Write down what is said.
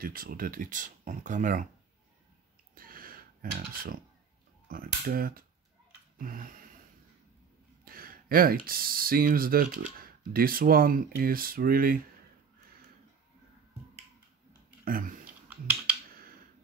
It so that it's on camera. Yeah, so like that. Yeah, it seems that this one is really